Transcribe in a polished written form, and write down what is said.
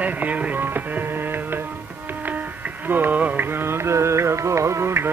Govinda Gokula.